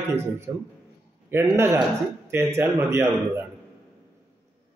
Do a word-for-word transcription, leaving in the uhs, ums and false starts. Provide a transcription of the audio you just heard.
ശേഷം എണ്ണ കാച്ചി തേച്ചാൽ മതിയാവുന്നതാണ്.